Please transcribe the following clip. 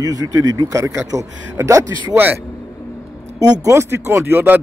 Use you take dey do caricature. And that is why Ugo still come the other.